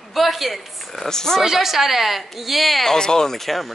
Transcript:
Buckets. Where was your shot at? Yeah. I was holding the camera.